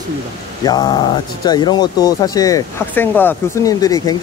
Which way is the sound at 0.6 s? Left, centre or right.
Centre.